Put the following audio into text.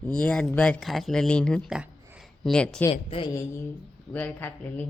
એ આજ બાર ખાટલો લઈને હતા લે છે તો એ બાર ખાટલો લઈને.